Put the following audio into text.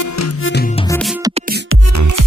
(no speech)